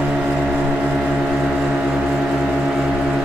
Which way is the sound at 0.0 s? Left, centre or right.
Right.